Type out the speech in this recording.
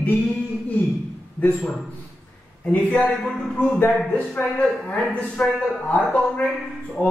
ABDE, this one. And if you are able to prove that this triangle and this triangle are congruent, so